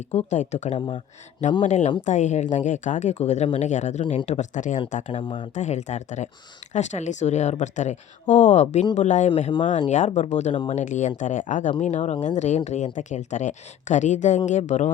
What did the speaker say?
ಕೂಗ್ತಾ ಇತ್ತು ಕಣಮ್ಮ, ನಮ್ಮನೇಲಿ ನಮ್ಮ ತಾಯಿ ಹೇಳ್ದಂಗೆ ಕಾಗೆ ಕೂಗಿದ್ರೆ ಮನೆಗೆ ಯಾರಾದರೂ ನೆಂಟರು ಬರ್ತಾರೆ ಅಂತ ಕಣಮ್ಮ ಅಂತ ಹೇಳ್ತಾ ಇರ್ತಾರೆ. ಅಷ್ಟರಲ್ಲಿ ಸೂರ್ಯ ಅವ್ರು ಬರ್ತಾರೆ. ಓ ಬಿನ್ ಬುಲಾಯ್ ಮೆಹಮಾನ್, ಯಾರು ಬರ್ಬೋದು ನಮ್ಮ ಮನೇಲಿ ಅಂತಾರೆ. ಆಗ ಮೀನವ್ರು ಹಂಗಂದ್ರೆ ಏನು ರೀ ಅಂತ ಕೇಳ್ತಾರೆ. ಕರೀದಂಗೆ ಬರೋ.